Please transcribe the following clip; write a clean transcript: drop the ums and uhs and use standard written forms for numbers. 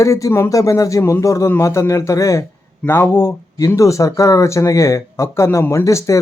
ಅದೇ ರೀತಿ ಮಮತಾ ಬ್ಯಾನರ್ಜಿ ಮುಂದುವರೆದೊಂದು ಮಾತನ್ನು ಹೇಳ್ತಾರೆ, ನಾವು ಇಂದು ಸರ್ಕಾರ ರಚನೆಗೆ ಹಕ್ಕನ್ನು ಮಂಡಿಸದೇ.